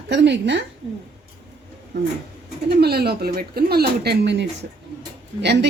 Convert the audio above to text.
కదా మేఘనా? మళ్ళీ లోపల పెట్టుకుని మళ్ళీ ఒక 10 మినిట్స్. ఎంత.